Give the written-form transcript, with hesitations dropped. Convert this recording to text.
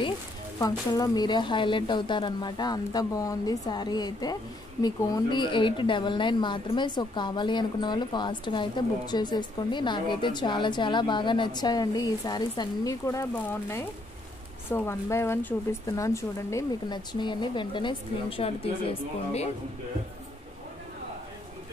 ఫంక్షన్లో మీరే హైలైట్ అవుతారనమాట. అంత బాగుంది శారీ అయితే. మీకు ఓన్లీ 899 మాత్రమే. సో కావాలి అనుకున్న వాళ్ళు ఫాస్ట్గా అయితే బుక్ చేసేసుకోండి. నాకైతే చాలా చాలా బాగా నచ్చాయండి ఈ శారీస్ అన్నీ కూడా బాగున్నాయి. So one by one చూపిస్తున్నాను చూడండి. మీకు నచ్చినవన్నీ వెంటనే స్క్రీన్ షాట్ తీసేసుకోండి.